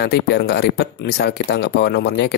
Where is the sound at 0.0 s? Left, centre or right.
Left.